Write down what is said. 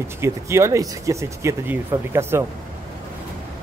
Etiqueta aqui, olha isso aqui, essa etiqueta de fabricação.